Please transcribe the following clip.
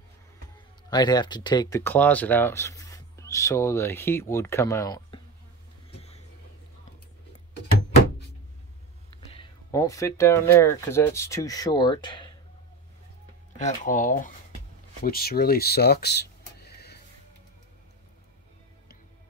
I'd have to take the closet out so the heat would come out. Won't fit down there because that's too short at all, which really sucks.